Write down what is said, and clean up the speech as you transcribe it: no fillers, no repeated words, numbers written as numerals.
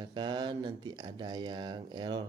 Kan nanti ada yang error.